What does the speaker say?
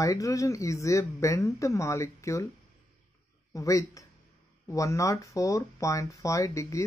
Hydrogen is a bent molecule with 104.5 degree.